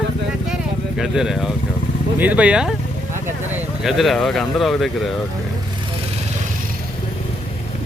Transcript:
గద్దెరే. Okay okay. మీది భయ్యా? గద్దెరే. Okay, అందరూ ఒక దగ్గర. ఓకే.